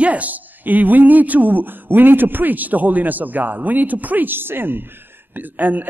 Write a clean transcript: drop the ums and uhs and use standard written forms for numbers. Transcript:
Yes, we need to preach the holiness of God. We need to preach sin. And